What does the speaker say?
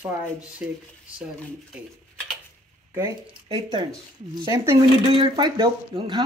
5, 6, 7, 8. Okay, 8 turns. Same thing when you do your pipe dope. Don't